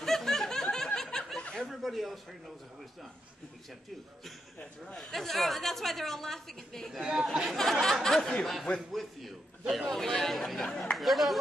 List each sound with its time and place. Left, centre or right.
0.0 s snicker: centre
0.9 s a sound: centre
5.1 s a woman's voice: centre
6.9 s a man's voice: centre
7.5 s a woman's voice: centre
8.2 s speech: centre
8.7 s a woman's voice: centre